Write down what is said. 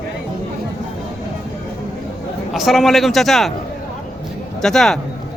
আসসালামু আলাইকুম চাচা। চাচা।